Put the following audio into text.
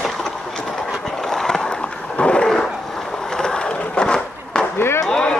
Yeah.